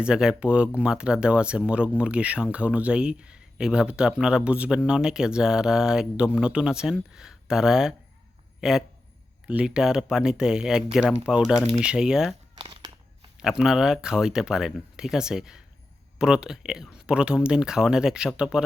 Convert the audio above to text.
এই জায়গায় প্রয়োগ মাত্রা দেওয়া আছে মোরগ মুরগির সংখ্যা অনুযায়ী। এইভাবে তো আপনারা বুঝবেন না অনেকে, যারা একদম নতুন আছেন তারা 1 লিটার পানিতে 1 গ্রাম পাউডার মিশাইয়া আপনারা খাওয়াইতে পারেন, ঠিক আছে। প্রথম দিন খাওয়ানোর এক সপ্তাহ পরে।